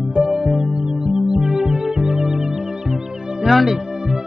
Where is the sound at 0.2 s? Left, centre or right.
Centre.